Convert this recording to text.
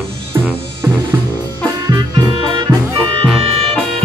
(no speech)